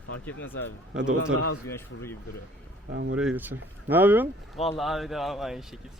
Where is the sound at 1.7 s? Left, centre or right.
Centre.